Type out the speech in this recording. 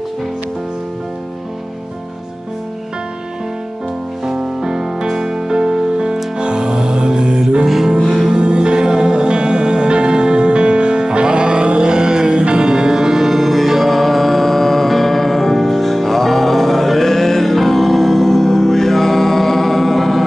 Hallelujah. Hallelujah. Hallelujah.